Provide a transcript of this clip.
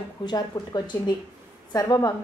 హుషారు పుట్టుకొచ్చింది. సర్వమంగ.